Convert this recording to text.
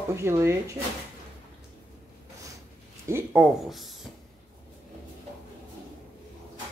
De leite e ovos.